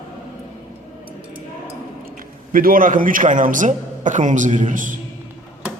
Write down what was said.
Ve doğru akım güç kaynağımızı, akımımızı veriyoruz.